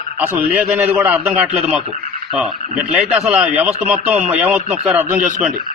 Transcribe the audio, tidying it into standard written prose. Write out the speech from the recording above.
అసలు లేదనేది కూడా అర్థం కావట్లేదు మాకు. ఇట్లయితే అసలు ఆ వ్యవస్థ మొత్తం ఏమవుతుందో ఒకసారి అర్థం చేసుకోండి.